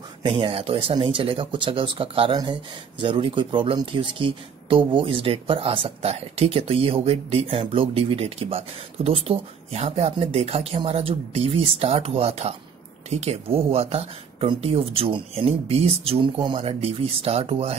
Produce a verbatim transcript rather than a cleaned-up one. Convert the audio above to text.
नहीं आया, तो ऐसा नहीं चलेगा। कुछ अगर उसका कारण है, ज़रूरी कोई प्रॉब्लम थी उसकी, तो वो इस डेट पर आ सकता है, ठीक है। तो ये हो गई D, block DV date की बात। तो दोस्तों यहाँ पे आपने देखा कि हमारा जो डीवी स्टार्ट हुआ था, ठीक है, वो हुआ था twenty of June, यानी बीस जून को हमारा डीवी स्टार्ट हुआ है।